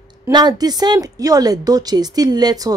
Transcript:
Na the same Yul Edochie still let us.